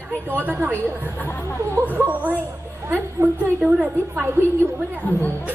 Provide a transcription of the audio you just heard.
ให้โดนสักหน่อย โอ้โหยงั้นมึงช่วยดูหน่อยที่ไฟกูยังอยู่ไหมเนี่ย